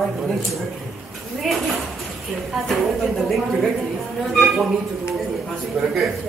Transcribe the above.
The link directly. Really? If they open the link directly, you won't need to go through the password. ¿Pero qué?